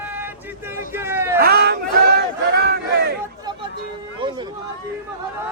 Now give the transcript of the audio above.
जीतेंगे. हम. छत्रपती शिवाजी महाराज.